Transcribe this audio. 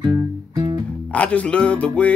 I just love the way.